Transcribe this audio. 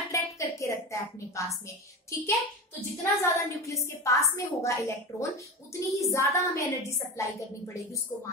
Attract करके रखता है अपने पास में, ठीक है। तो जितना ज्यादा न्यूक्लियस के पास में होगा इलेक्ट्रॉन, उतनी ही ज्यादा हमें एनर्जी सप्लाई करनी पड़ेगी उसको।